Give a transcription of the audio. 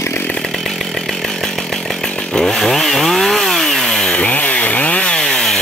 (no speech)